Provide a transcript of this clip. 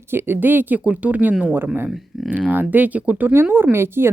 Деякі культурні норми. Деякі культурні норми, які я